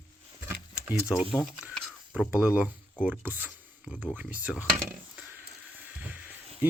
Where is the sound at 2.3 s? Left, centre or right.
Centre.